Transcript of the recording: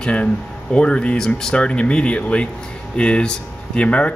Can order these starting immediately, is the American.